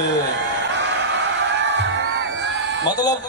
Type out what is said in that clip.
मतलब।